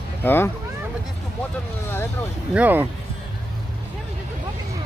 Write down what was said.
¿Ah? No metiste tu moto adentro, güey. No.